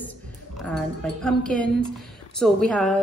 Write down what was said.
And my pumpkins. So we have